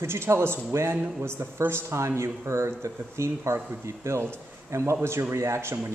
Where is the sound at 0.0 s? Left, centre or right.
Right.